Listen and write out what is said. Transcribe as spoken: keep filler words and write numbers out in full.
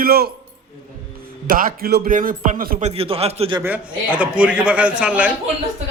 Kilo दहा kilo biryani पन्नास रुपयात घेतो. हाच तो जब्या. आता पोरगी बघायला चाललाय. फोन नसतो.